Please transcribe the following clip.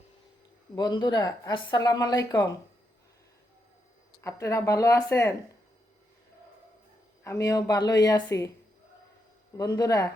বন্ধুরা, আসসালামু আলাইকুম। আপনারা ভালো আছেন? আমিও ভালোই আছি। বন্ধুরা।